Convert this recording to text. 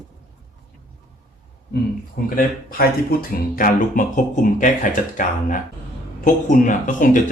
คุณก็ได้ไพ่ที่พูดถึงการลุกมาควบคุมแก้ไขจัดการนะ พวกคุณอ่ะก็คงจะ